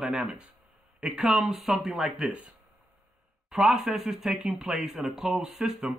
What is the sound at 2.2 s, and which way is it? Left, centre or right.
Speech, right.